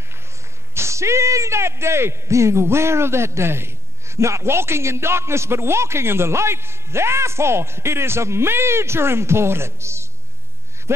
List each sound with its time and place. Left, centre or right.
0.7 s a man's voice: right